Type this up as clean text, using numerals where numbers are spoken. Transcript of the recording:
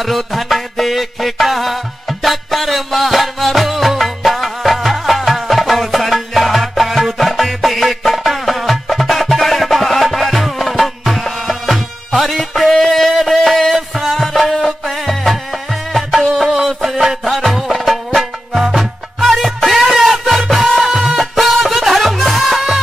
रुदन देख कहाँ टक्कर मार मरूंगा। कौशल्या का रुदन देख कहाँ टक्कर मार मरूंगा। अरे तेरे सर पे दोष धरूंगा, अरे तेरे सर पे दोष धरूंगा।